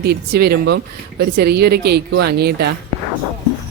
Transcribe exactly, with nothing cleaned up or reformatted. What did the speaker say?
തിരിച്ച് വരുമ്പം ഒരു ചെറിയൊരു കേക്ക് വാങ്ങിയിട്ടാ.